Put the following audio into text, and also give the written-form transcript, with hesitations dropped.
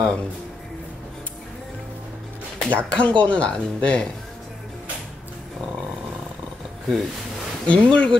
약한 거는 아닌데 그 인물.